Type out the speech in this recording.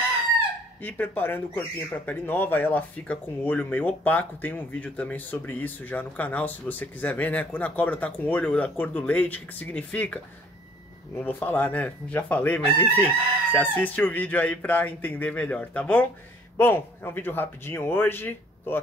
E preparando o corpinho para pele nova, ela fica com o olho meio opaco. Tem um vídeo também sobre isso já no canal, se você quiser ver, né? Quando a cobra tá com o olho da cor do leite, o que que significa? Não vou falar, né? Já falei, mas enfim, você assiste o vídeo aí pra entender melhor, tá bom? Bom, é um vídeo rapidinho hoje. Tô